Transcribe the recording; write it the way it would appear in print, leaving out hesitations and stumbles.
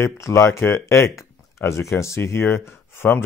Shaped like an egg, as you can see here from the